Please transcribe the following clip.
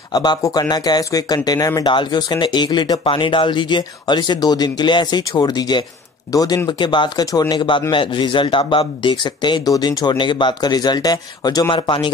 अब आपको करना क्या है, इसको एक कंटेनर में डाल के उसके अंदर 1 लीटर पानी डाल दीजिए और इसे 2 दिन के लिए ऐसे ही छोड़ दीजिए। 2 दिन के बाद का छोड़ने के बाद में रिजल्ट आप देख सकते हैं, 2 दिन छोड़ने के बाद का रिजल्ट है। और जो हमारा पानी